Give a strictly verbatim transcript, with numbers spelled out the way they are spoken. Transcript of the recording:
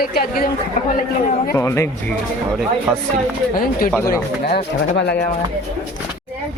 আজকে যেমন খাপা খাপা লাগছিল না আমাকে। অনেক ভিড়, অনেক ফার্স্ট। চটি করে খেপা খেপা লাগে আমার।